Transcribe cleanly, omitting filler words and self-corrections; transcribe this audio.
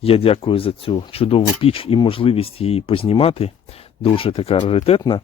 Я дякую за цю чудову піч і можливість її познімати. Дуже така раритетна.